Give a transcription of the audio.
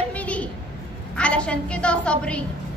كمليه. علشان كده صابرين.